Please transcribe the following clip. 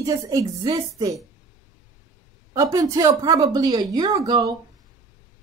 Just existed up until probably a year ago.